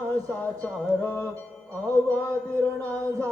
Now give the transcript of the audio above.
साचार अवतीर्ण.